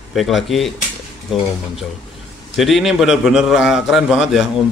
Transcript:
Back lagi, tuh muncul. Jadi ini benar-benar keren banget ya.